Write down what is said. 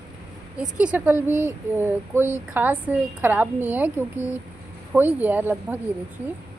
इसकी शक्ल भी कोई ख़ास ख़राब नहीं है क्योंकि हो ही गया लगभग। ये देखिए।